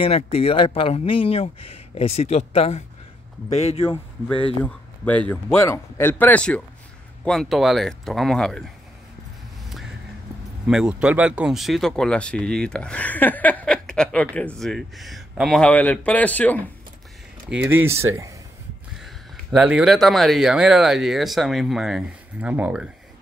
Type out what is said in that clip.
Tiene actividades para los niños. El sitio está bello, bello, bello. Bueno, el precio. ¿Cuánto vale esto? Vamos a ver. Me gustó el balconcito con la sillita. Claro que sí. Vamos a ver el precio. Y dice, la libreta amarilla, mírala allí, esa misma es. Vamos a ver.